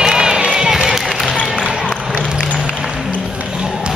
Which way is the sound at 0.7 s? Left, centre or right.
Centre.